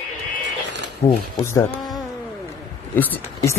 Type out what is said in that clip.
Oh, what's that? Is